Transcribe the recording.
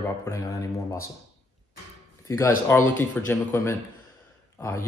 About putting on any more muscle. If you guys are looking for gym equipment,